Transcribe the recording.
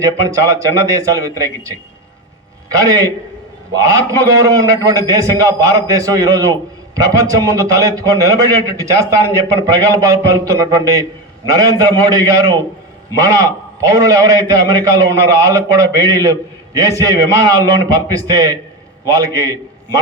చెప్పని చాలా చిన్న దేశాలు వ్యతిరేకించాయి. కానీ ఆత్మగౌరవం ఉన్నటువంటి దేశంగా భారతదేశం ఈరోజు ప్రపంచం ముందు తలెత్తుకొని నిలబడేటట్టు చేస్తానని చెప్పని ప్రగల్భాలు పలుకుతున్నటువంటి నరేంద్ర మోడీ గారు మన పౌరులు ఎవరైతే అమెరికాలో ఉన్నారో వాళ్ళకు కూడా బేడీలు వేసి విమానాల్లోని పంపిస్తే వాళ్ళకి.